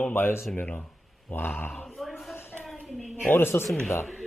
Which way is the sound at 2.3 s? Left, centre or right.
Left.